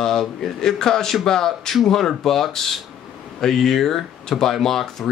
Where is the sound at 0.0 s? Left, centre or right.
Centre.